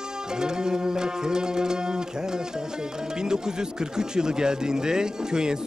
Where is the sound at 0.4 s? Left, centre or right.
Right.